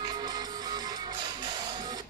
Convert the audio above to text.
(no speech)